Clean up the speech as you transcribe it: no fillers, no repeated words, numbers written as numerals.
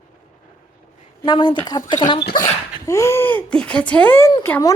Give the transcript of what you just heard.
নাম এখান থেকে, খাট থেকে নাম। দেখেছেন কেমন?